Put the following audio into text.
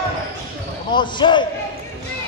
Come on, Shake.